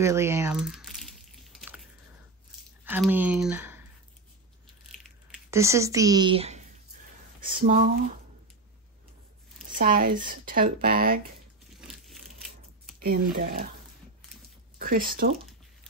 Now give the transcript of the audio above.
Really am. I mean, this is the small size tote bag in the crystal.